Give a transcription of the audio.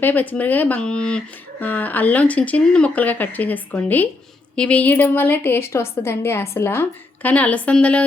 పచ్చిమిరపకాయ, అల్లం చిన్న చిన్న ముక్కలుగా కట్ చేసేసుకోండి. ఇవి వేయడం వల్లే టేస్ట్ వస్తుందండి అసలు. కానీ అలసందలో.